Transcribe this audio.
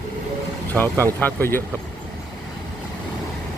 ชาวต่างชาติก็เยอะครับ